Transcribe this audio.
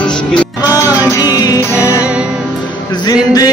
मुश्किल है। जिंदगी।